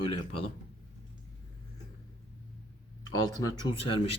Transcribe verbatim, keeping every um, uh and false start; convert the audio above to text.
Böyle yapalım. Altına çul sermiş.